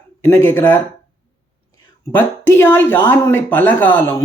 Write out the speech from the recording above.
என்ன கேட்கிறார்? பக்தியால் யான் உன்னை பலகாலம்.